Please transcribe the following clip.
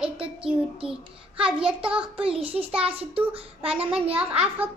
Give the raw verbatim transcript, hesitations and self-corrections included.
Attitude. Gaan weer terug polisiestasie toe wanneer meneer afgekom.